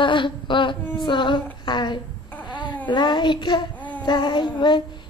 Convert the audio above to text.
Was so high, like a diamond.